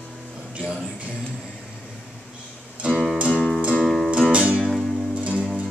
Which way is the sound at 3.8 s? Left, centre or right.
Centre.